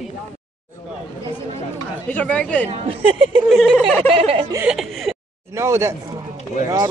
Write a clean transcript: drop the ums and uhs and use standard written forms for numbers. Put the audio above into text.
These are very good. No, that.